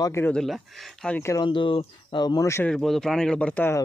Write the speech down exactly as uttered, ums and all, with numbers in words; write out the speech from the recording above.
Lock ಇರೋದಿಲ್ಲ. ಹಾಗೆ ಕೆಲವೊಂದು ಮನುಷ್ಯರಿರ್ಬೋದು, ಪ್ರಾಣಿಗಳು ಬರ್ತಾ.